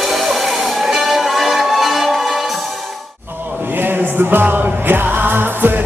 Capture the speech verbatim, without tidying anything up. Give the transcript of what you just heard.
On jest bogaty.